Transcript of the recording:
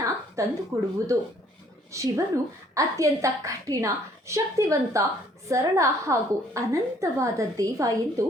ತಂದುಕೊಡುವುದು. ಶಿವನು ಅತ್ಯಂತ ಕಠಿಣ, ಶಕ್ತಿವಂತ, ಸರಳ ಹಾಗೂ ಅನಂತವಾದ ದೇವ ಎಂದು.